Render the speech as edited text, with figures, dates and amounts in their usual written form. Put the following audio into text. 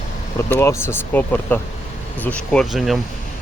Продавався з Копарта з ушкодженням.